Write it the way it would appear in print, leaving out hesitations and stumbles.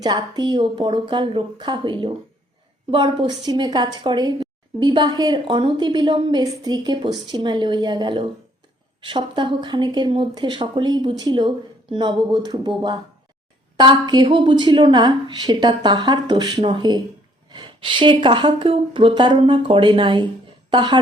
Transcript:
জাতি ও পরকাল রক্ষা হইল। বর পশ্চিমে কাজ করে। বিবাহের অনতিবিলম্বে স্ত্রীকে পশ্চিমে লইয়া গেল। সপ্তাহ খানেকের মধ্যে সকলেই বুঝিল নববধূ বোবা। তা কেহ বুঝিল না, সেটা তাহার দোষ নহে। সে কাহাকেও প্রতারণা করে নাই, তাহার।